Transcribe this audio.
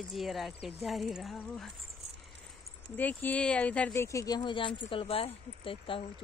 जियरा के जारी रहा हो। देखिए, इधर देखिए, गेहूं जाम चुकल बा, इतना इतना हो।